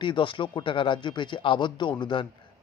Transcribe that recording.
10 লক্ষ টাকা রাজ্য পেয়েছে আবদ্ধ অনুদান।